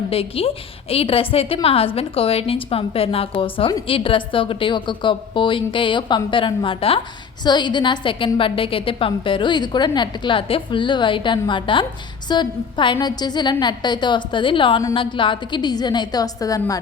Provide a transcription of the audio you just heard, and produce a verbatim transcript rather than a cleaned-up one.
బర్త్డేకి ఈ డ్రెస్ అయితే మా హస్బెండ్ కువైట్ నుంచి పంపారు నా కోసం. ఈ డ్రెస్ ఒకటి, ఒక కప్పు, ఇంకా ఏవో పంపారనమాట. సో ఇది నా సెకండ్ బర్త్డేకి అయితే పంపారు. ఇది కూడా నెట్ క్లాతే, ఫుల్ వైట్ అనమాట. సో పైన వచ్చేసి ఇలా నెట్ అయితే వస్తుంది, లోన్ ఉన్న క్లాత్కి డిజైన్ అయితే వస్తుంది అనమాట.